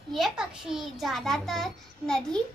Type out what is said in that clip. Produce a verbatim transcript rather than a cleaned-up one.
ये पक्षी ज़्यादातर नदी।